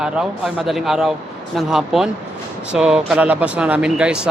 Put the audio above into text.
Araw, ay madaling araw ng hapon. So kalalabas lang namin, guys.